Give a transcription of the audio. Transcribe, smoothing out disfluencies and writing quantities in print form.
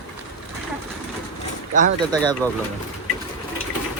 काय माहिती आता काय प्रॉब्लेम आहे.